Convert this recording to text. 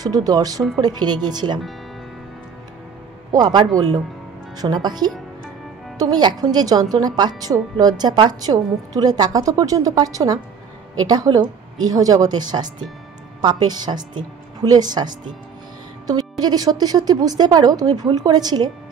শুধু দর্শন করে ফিরে গিয়েছিলাম। ও আবার বলল, সোনা পাখি, তুমি এখন যে যন্ত্রণা পাচ্ছ, লজ্জা পাচ্ছ, মুখ তুলে তাকাতে পর্যন্ত পারছো না, এটা হলো ইহজগতের শাস্তি, পাপের শাস্তি, ভুলের শাস্তি। তুমি যদি সত্যি সত্যি বুঝতে পারো তুমি ভুল করেছিলে,